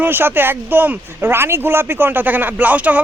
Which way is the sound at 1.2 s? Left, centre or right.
Right.